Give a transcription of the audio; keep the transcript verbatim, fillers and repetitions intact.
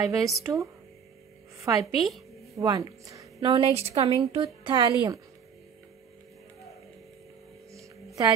Five s two, five p one. Now next coming to thallium.